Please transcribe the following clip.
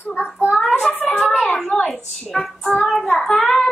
Acorda. Eu já falei que é meia-noite. Acorda. Para.